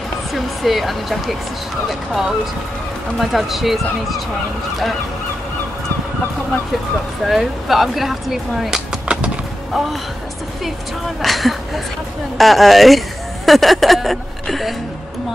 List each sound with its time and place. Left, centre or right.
0.3 s speech: centre
7.2 s speech: centre
9.0 s music: centre
11.2 s speech: centre